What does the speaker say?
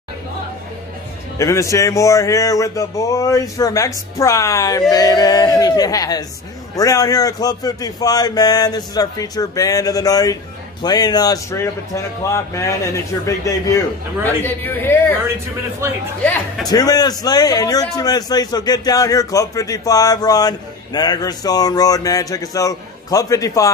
Infamous J Moore here with the boys from X Prime, baby. Yes. We're down here at Club 55, man. This is our featured band of the night, playing straight up at 10 o'clock, man, and it's your big debut. And we're already debut here. We're already 2 minutes late. Yeah. 2 minutes late, and you're 2 minutes late, so get down here, Club 55, we're on Niagara Stone Road, man. Check us out, Club 55.